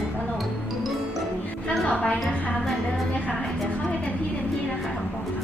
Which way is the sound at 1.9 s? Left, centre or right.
Left.